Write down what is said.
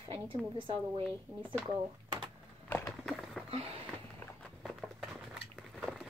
I need to move this out of the way. It needs to go.